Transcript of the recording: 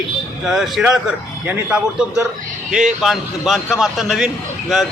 शिराळकर यांनी ताबडतोब जर हे बांधकाम आता नवीन.